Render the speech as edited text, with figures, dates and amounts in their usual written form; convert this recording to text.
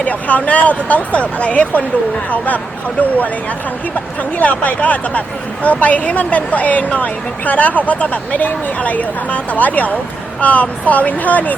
เดี๋ยวคราวหน้าเราจะต้องเสิร์ฟอะไรให้คนดูเขาแบบเขาดูอะไรเงี้ยครั้งที่แล้วไปก็อาจจะแบบเออไปให้มันเป็นตัวเองหน่อยเป็น Prada เขาก็จะแบบไม่ได้มีอะไรเยอะมากๆแต่ว่าเดี๋ยว fall winter นี้